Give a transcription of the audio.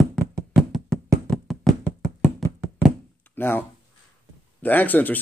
Now, the accents are